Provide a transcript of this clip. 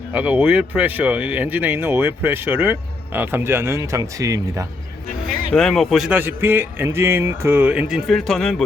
아까 oil pressure, 엔진에 있는 oil pressure를 감지하는 장치입니다. 그다음에 뭐 보시다시피 엔진 필터는 뭐.